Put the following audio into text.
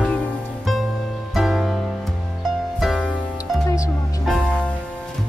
What are you doing today? Thanks for watching.